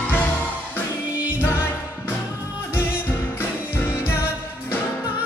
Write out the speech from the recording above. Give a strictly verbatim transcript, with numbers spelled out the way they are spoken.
Every night 너는 그냥.